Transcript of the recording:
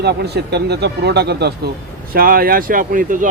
आपण शेतकऱ्यांना त्याचा पुरवठा करत असतो. याशिवाय आपण इथं जो